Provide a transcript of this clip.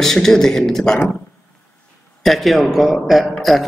সেটিও দেখে নিতে পারো। একই অঙ্ক, একই।